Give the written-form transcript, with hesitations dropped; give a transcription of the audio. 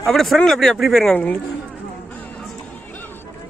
அப்படியே ஃப்ரெண்டில் அப்படி அப்படி போயிருங்க.